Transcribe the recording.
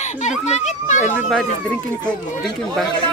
Look, look. Everybody's drinking Coke, drinking back.